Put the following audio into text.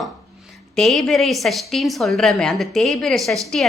தேய்பிறை சஷ்டின்னு சொல்கிறோமே, அந்த தேய்பிறை சஷ்டி.